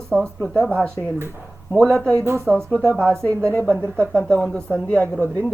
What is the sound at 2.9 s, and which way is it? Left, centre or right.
Speech, right.